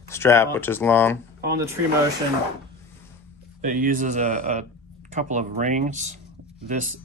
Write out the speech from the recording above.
Strap, which is long. On the TruMotion, it uses a couple of rings. This